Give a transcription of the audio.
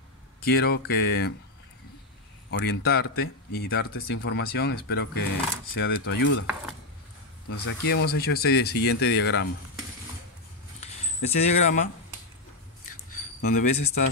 Quiero que orientarte y darte esta información, espero que sea de tu ayuda. Entonces aquí hemos hecho este siguiente diagrama. Este diagrama, donde ves estas